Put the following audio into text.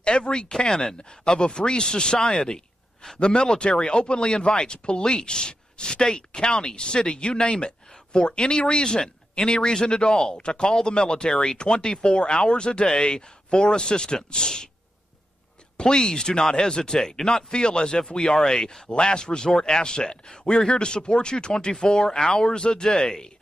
Every canon of a free society. The military openly invites police, state, county, city, you name it, for any reason at all, to call the military 24 hours a day for assistance. Please do not hesitate. Do not feel as if we are a last resort asset. We are here to support you 24 hours a day.